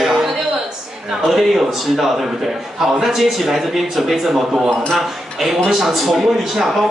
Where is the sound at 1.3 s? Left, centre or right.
Centre.